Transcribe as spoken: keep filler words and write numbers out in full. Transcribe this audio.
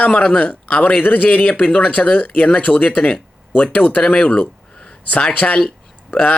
മറന്ന് അവർ എതിർചേരിയെ പിന്തുണച്ചത് എന്ന ചോദ്യത്തിന് ഒറ്റ ഉത്തരമേ ഉള്ളൂ. സാക്ഷാൽ.